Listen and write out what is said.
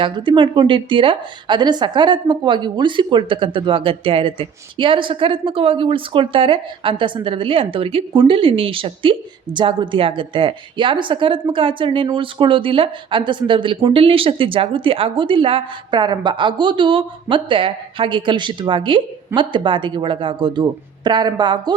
ಜಾಗೃತಿ ಮಾಡ್ಕೊಂಡಿರ್ತೀರ, ಅದನ್ನು ಸಕಾರಾತ್ಮಕವಾಗಿ ಉಳಿಸಿಕೊಳ್ತಕ್ಕಂಥದ್ದು ಅಗತ್ಯ ಇರುತ್ತೆ. ಯಾರು ಸಕಾರಾತ್ಮಕವಾಗಿ ಉಳಿಸ್ಕೊಳ್ತಾರೆ ಅಂಥ ಸಂದರ್ಭದಲ್ಲಿ ಅಂಥವರಿಗೆ ಕುಂಡಲಿನಿ ಶಕ್ತಿ ಜಾಗೃತಿ ಆಗುತ್ತೆ. ಯಾರು ಸಕಾರಾತ್ಮಕ ಆಚರಣೆಯನ್ನು ಉಳಿಸ್ಕೊಳ್ಳೋದಿಲ್ಲ ಅಂಥ ಸಂದರ್ಭದಲ್ಲಿ ಕುಂಡಲಿನಿ ಶಕ್ತಿ ಜಾಗೃತಿ ಆಗೋದಿಲ್ಲ, ಪ್ರಾರಂಭ ಆಗೋದು ಮತ್ತು ಹಾಗೆ ಕಲುಷಿತವಾಗಿ ಮತ್ತೆ ಬಾಧೆಗೆ ಒಳಗಾಗೋದು, ಪ್ರಾರಂಭ ಆಗೋದು.